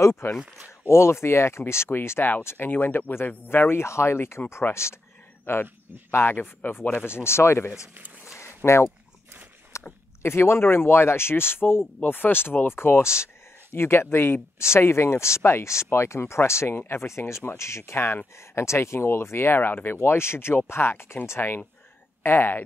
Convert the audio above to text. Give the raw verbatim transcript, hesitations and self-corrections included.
Open, all of the air can be squeezed out and you end up with a very highly compressed uh, bag of, of whatever's inside of it. Now, if you're wondering why that's useful, well, first of all, of course, you get the saving of space by compressing everything as much as you can and taking all of the air out of it. Why should your pack contain air?